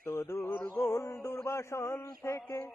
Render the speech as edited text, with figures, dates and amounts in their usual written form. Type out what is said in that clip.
দুর্গুণ দুর্বাসন থেকে।